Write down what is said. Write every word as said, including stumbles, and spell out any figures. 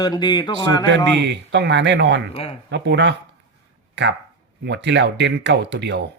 ดินดีต้องมา สูตรเดินดีต้องมาแน่นอน อ่า เนาะปูเนาะ ครับงวดที่แล้วเด่นเก้าตัวเดียว